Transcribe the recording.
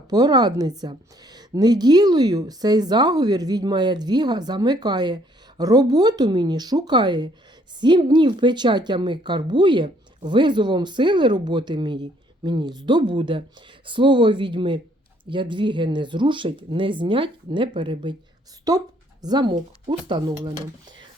Порадниця. Неділею сей заговір відьма Ядвіга замикає, роботу мені шукає, 7 днів печатями карбує, визовом сили роботи мені здобуде. Слово відьми Ядвіги не зрушить, не знять, не перебить. Стоп, замок установлено.